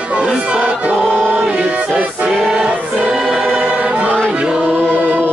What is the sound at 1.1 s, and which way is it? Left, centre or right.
Music, right.